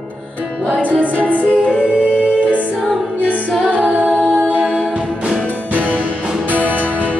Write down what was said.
懷着赤子心一生。